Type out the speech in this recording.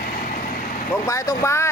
ตรงไปตรงไป